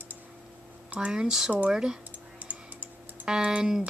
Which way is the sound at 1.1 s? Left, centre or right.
Centre.